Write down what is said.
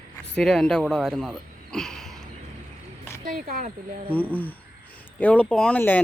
സ്ഥിരം എന്റെ കൂടെ വരുന്നത്. കാണത്തില്ല. ഇവള് പോണില്ല.